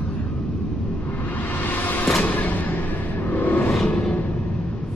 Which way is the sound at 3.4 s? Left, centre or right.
Left.